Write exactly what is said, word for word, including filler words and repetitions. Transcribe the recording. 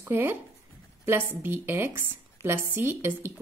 Square plus b x plus c is equal.